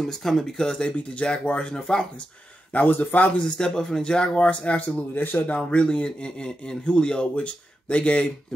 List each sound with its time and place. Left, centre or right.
0.1 s speech: centre; by 1.8 s left
1.8 s speech: centre
3.0 s speech: left
3.3 s speech: left
4.5 s speech: left
5.6 s speech: left
6.2 s speech: left